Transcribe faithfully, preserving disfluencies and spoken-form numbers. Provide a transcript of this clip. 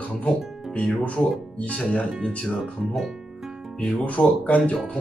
疼痛，比如说胰腺炎引起的疼痛，比如说肝绞痛。